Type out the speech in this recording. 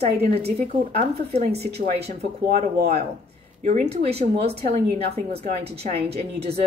Stayed in a difficult, unfulfilling situation for quite a while. Your intuition was telling you nothing was going to change and you deserve.